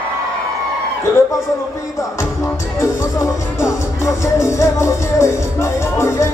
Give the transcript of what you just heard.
¿Qué le pasa a Lupita? ¿Qué le pasa a Lupita? No sé qué no me quiere. ¿Por qué?